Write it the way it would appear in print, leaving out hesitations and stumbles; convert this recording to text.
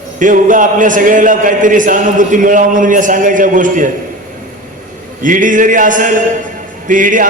हे उगा आपल्या सगळ्याला काहीतरी सहानुभूती मिळावं म्हणून या सांगायच्या गोष्टी आहेत. ईडी जरी असेल तर ईडी.